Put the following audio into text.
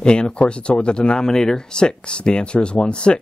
And of course it's over the denominator 6. The answer is 1/6.